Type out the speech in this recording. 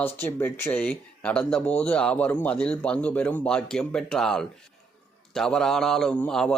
பிட்சை நடந்தபோது அவரும் அதில் பங்கு பெறும் பாக்கியம் பெற்றார். தவறானாலும் அவர்.